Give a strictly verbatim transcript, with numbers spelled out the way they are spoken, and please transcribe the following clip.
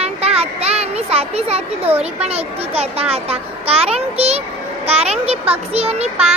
માનતા હતા અને સાથે સાથે દોરી પણ એકઠી કરતા હતા, કારણ કે કારણ કે પક્ષીઓની.